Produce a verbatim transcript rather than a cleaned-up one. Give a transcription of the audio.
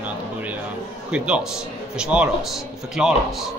Att börja skydda oss, försvara oss och förklara oss.